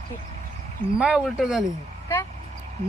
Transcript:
माय उलट झाली. काय?